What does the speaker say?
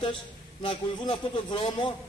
Να ακολουθούν αυτόν τον δρόμο.